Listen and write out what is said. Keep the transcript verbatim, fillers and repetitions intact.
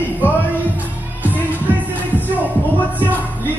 Boy. C'est une présélection. On retient les